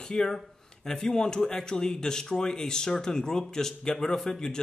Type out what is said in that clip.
Here. And if you want to actually destroy a certain group, just get rid of it. You